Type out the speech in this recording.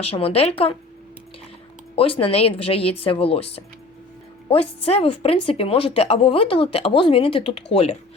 Наша моделька. Ось на неї вже є це волосся. Ось це ви, в принципі, можете або видалити, або змінити тут колір.